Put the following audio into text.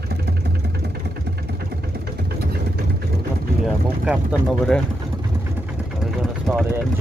So we got the boat captain over there. We're gonna start the engine.